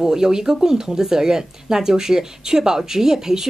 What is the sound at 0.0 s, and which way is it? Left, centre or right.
Speech, centre.